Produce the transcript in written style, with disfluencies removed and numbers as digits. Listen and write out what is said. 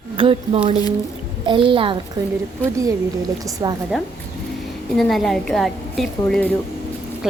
Good morning എല്ലാവർക്കും എന്റെ ഒരു പുതിയ വീഡിയോയിലേക്ക് സ്വാഗതം. ഇന്ന് നല്ല അടിപൊളി ഒരു